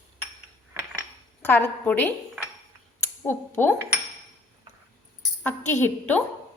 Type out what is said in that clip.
ಖಾರದ ಪುಡಿ, ಉಪ್ಪು, ಅಕ್ಕಿ ಹಿಟ್ಟು.